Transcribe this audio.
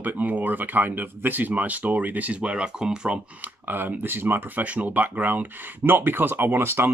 Bit more of a kind of, this is my story, this is where I've come from, this is my professional background. Not because I want to stand